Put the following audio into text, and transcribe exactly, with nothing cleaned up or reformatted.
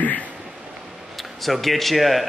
So get you